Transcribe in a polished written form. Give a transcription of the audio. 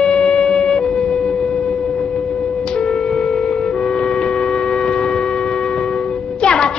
क्या बात है?